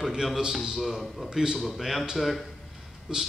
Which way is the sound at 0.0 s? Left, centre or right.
Centre.